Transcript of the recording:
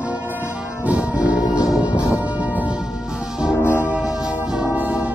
(no speech)